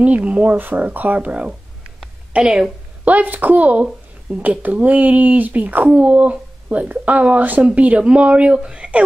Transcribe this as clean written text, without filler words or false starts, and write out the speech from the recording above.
Need more for a car, bro. Anyway, life's cool. Get the ladies, be cool. Like, I'm awesome, beat up Mario. And